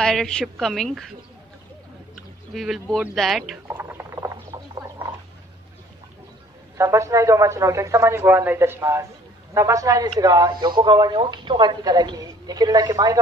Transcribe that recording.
Pirate ship coming. We will board that. 桟橋内でお待ちのお客様にご案内いたします。桟橋内ですが、横側に大きくお立ちいただき、できるだけ前側。